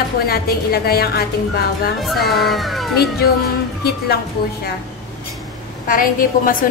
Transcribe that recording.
Po natin ilagay ang ating bawang sa medium heat lang po siya para hindi po masunog.